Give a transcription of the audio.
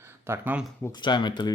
Так, нам выключаєме телевізор.